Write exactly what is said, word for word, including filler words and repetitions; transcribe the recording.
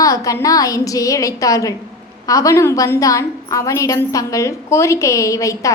கண்ணா என்றே அழைத்தார்கள். அவனும் வந்தான். அவனிடம் தங்கள் கோரிக்கையை வைத்தார்கள்.